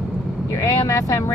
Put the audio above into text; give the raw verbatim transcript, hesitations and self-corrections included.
Your A M F M